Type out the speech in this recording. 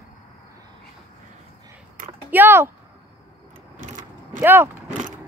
Yo! Yo!